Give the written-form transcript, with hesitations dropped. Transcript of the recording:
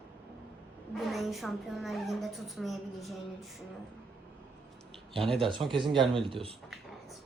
Günay'ın Şampiyonlar Ligi'nde tutmayabileceğini düşünüyorum. Yani Ederson kesin gelmeli diyorsun. Evet.